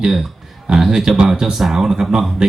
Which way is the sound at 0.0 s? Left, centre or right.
Centre.